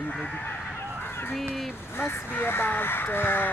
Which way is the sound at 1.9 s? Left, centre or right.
Left.